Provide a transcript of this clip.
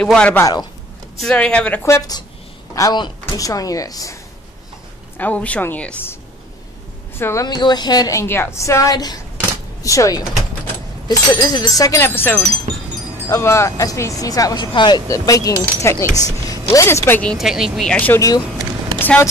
A water bottle. Since I already have it equipped, I won't be showing you this. I will be showing you this. So let me go ahead and get outside to show you. This is the second episode of SPC Stop Motion Pilot, the biking techniques. The latest biking technique I showed you is how